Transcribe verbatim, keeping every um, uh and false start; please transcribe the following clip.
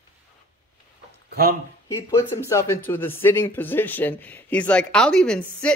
Come. He puts himself into the sitting position. He's like, I'll even sit.